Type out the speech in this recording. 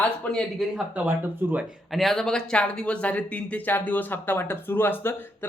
आज पण या ठिकाणी हप्ता वाटप सुरू आहे आणि आज बघा 4 दिवस झाले, 3 ते 4 दिवस हप्ता वाटप सुरू असतं. तर.